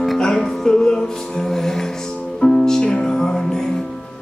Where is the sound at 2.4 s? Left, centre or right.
Centre.